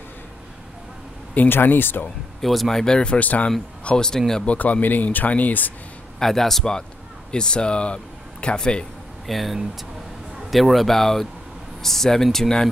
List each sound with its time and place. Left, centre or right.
1.5 s speech: left
2.4 s speech: centre
2.8 s speech: centre
4.5 s speech: left
6.1 s speech: centre
9.3 s speech: centre